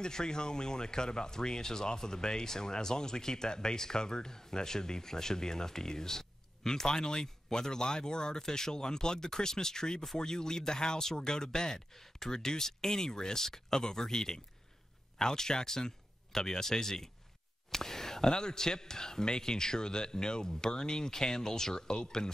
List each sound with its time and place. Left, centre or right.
0.0 s speech: left
17.6 s a sound: centre
18.3 s speech: left